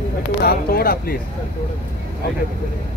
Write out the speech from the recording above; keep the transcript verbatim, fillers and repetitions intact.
आप थोड़ा प्लीज।